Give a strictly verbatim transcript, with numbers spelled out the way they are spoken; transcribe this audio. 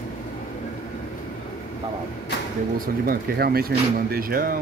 Tá lá, devolução de bandeja, porque realmente vem no bandejão.